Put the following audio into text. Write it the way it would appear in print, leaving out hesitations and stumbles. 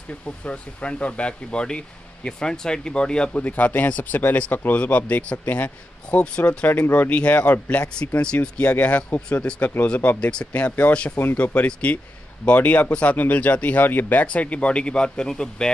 इसकी खूबसूरत सी फ्रंट और बैक की बॉडी, ये फ्रंट साइड की बॉडी आपको दिखाते हैं। सबसे पहले इसका क्लोजअप आप देख सकते हैं, खूबसूरत थ्रेड एम्ब्रॉयडरी है और black sequence use किया गया है। खूबसूरत इसका क्लोजअप आप देख सकते हैं। प्योर शिफॉन के ऊपर इसकी बॉडी आपको साथ में मिल जाती है। और ये बैक साइड की बॉडी की बात करूं तो बैक।